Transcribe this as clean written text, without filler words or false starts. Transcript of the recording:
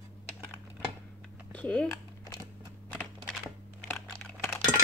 Okay.